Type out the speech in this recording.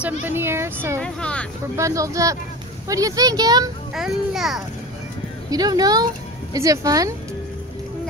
Something here, so we're bundled up. What do you think, Em? No. You don't know? Is it fun? No.